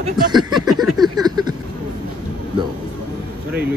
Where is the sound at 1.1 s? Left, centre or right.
Centre.